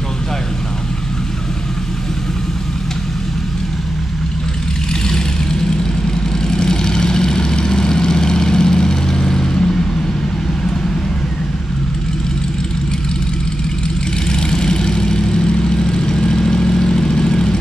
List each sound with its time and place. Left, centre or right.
6.0 s vehicle: centre
14.3 s vehicle: centre